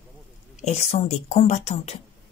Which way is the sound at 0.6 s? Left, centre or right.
Left.